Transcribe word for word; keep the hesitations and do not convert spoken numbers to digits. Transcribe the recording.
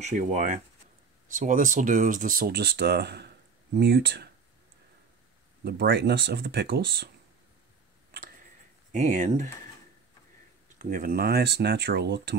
I'll show you why. So what this will do is this will just uh, mute the brightness of the pickles, and it's gonna give a nice natural look to